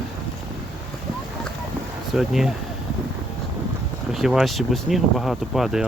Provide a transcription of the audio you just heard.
Сьогодні трохи важче, бо снігу багато падає.